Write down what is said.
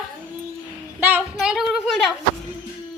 দাও নম ঠাকুরকে ফুল দাও।